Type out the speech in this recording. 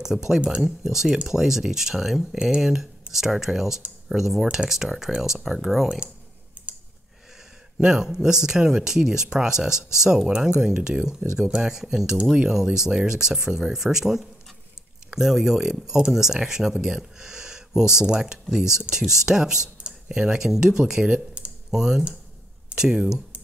The play button, you'll see it plays it each time, and the Startrails, or the vortex Startrails, are growing. Now, this is kind of a tedious process, so what I'm going to do is go back and delete all these layers except for the very first one. Now we go open this action up again. We'll select these two steps, and I can duplicate it 1, 2,